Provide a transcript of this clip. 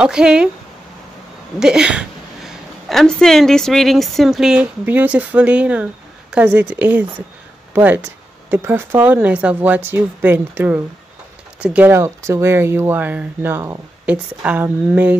Okay? I'm saying this reading simply beautifully, you know, because it is. But the profoundness of what you've been through to get up to where you are now, it's amazing.